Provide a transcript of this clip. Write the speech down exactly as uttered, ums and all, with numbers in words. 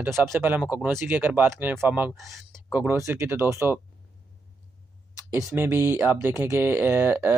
तो सबसे पहले हम कोग्नोसी की अगर बात करें, फार्माकोग्नोसी की, तो दोस्तों इसमें भी आप देखें कि।